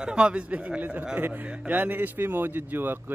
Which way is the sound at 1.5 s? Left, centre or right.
Centre.